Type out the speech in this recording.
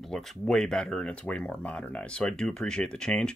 looks way better and it's way more modernized. So I do appreciate the change.